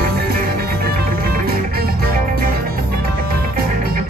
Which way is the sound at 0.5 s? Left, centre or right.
Right.